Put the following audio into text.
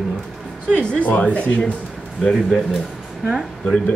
So is this Oh, I see. Infectious? Very bad there. Huh? Very bad.